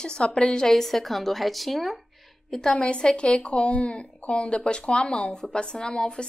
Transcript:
Só pra ele já ir secando retinho. E também sequei depois com a mão. Fui passando a mão, fui